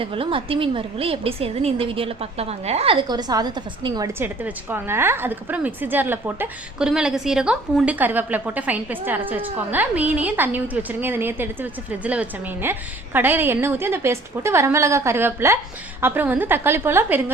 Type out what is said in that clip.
வறுவலும் மத்தி மீன் வறுவலும் எப்படி செய்யறதுன்னு இந்த வீடியோவில் பார்க்கலாம் வாங்க. அதுக்கு ஒரு சாதத்தை ஃபஸ்ட் நீங்கள் வடித்து எடுத்து வச்சுக்கோங்க. அதுக்கப்புறம் மிக்ஸி ஜாரில் போட்டு குருமிளகு, சீரகம், பூண்டு, கருவேப்பிலை போட்டு ஃபைன் பேஸ்ட்டு அரைச்சி வச்சுக்கோங்க. மீனையும் தண்ணி ஊற்றி வச்சுருங்க. இதை நேற்று எடுத்து வச்சு ஃப்ரிட்ஜில் வச்ச மீன். கடாயில் எண்ணெய் ஊற்றி அந்த பேஸ்ட் போட்டு வரமிளகா, கருவேப்பிலை, அப்புறம் வந்து தக்காளி பழம், பெருங்காய.